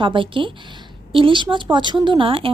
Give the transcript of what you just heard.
সবাইকে। ইলিশ মাছ পছন্দ না।